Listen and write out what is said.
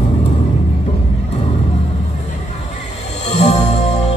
(no speech)